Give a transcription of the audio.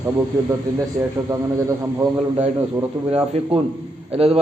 Tabuk യുദ്ധത്തിന്റെ ശേഷമൊക്കെ അങ്ങനെ ചില സംഭവങ്ങൾ ഉണ്ടായിട്ടുണ്ട്. സൂറത്ത് മുനാഫിഖൂൻ അതിലത്.